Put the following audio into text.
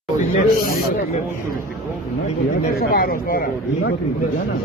Σοβαρός τώρα.